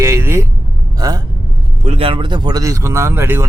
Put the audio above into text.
ఇది పులి కనపడితే ఫోటో తీసుకుందామని రెడీగా.